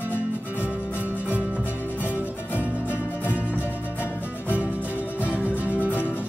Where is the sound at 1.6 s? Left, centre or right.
Left.